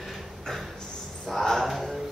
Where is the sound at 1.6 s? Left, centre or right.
Centre.